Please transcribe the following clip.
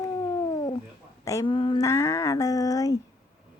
เต็มหน้าเลย